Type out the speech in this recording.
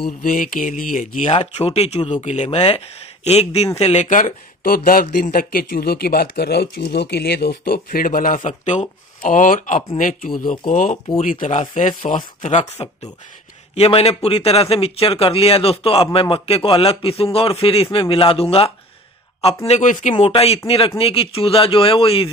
चूजे के लिए, जी हाँ छोटे चूजों के लिए, मैं 1 दिन से लेकर तो 10 दिन तक के चूजों की बात कर रहा हूँ। चूजों के लिए दोस्तों फीड बना सकते हो और अपने चूजों को पूरी तरह से स्वस्थ रख सकते हो। ये मैंने पूरी तरह से मिक्सचर कर लिया है दोस्तों। अब मैं मक्के को अलग पीसूंगा और फिर इसमें मिला दूंगा। अपने को इसकी मोटाई इतनी रखनी है कि चूजा जो है वो।